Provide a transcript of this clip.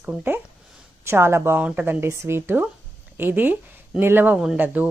చాలా బాగుంటుందండి స్వీటు. ఇది నిల్వ ఉండదు.